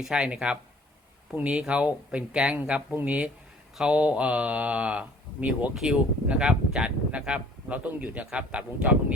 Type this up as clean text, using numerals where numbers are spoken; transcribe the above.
ใช่นะครับ พรุ่งนี้เขาเป็นแก๊งครับพรุ่งนี้เขา มีหัวคิวนะครับ จัดนะครับ เราต้องหยุดนะครับ ตัดวงจรพวกนี้